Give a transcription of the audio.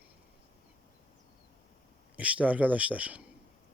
İşte arkadaşlar.